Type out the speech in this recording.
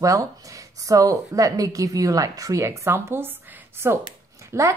Well. So let me give you like three examples. So let's